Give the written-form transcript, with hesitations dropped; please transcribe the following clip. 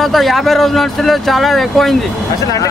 50 రోజులు నడుస్తుంది, చాలా ఎక్కువైంది.